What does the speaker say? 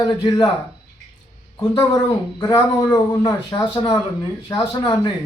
జిల్లా కుందవరం గ్రామంలో ఉన్న శాసనాన్ని.